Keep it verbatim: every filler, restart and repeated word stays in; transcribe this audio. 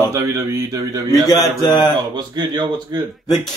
W W E, W W F. We got uh, what's good, yo? What's good? The